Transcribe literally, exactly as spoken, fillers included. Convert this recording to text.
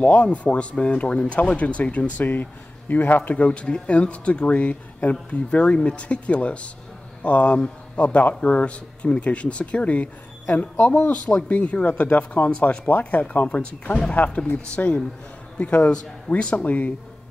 Law enforcement or an intelligence agency, you have to go to the nth degree and be very meticulous um, about your communication security. And almost like being here at the DEF CON slash Black Hat conference, you kind of have to be the same, because recently